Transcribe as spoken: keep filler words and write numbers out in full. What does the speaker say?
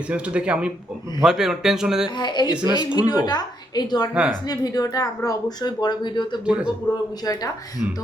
S M এসটা দেখে আমি ভয় পেয়ে টেনশনে হ্যাঁ, এই S M S এই খুলবো। ভিডিওটা, এই জন্ডিস নিয়ে ভিডিওটা আমরা অবশ্যই বড় ভিডিওতে বলবো পুরো বিষয়টা। হুম। তো।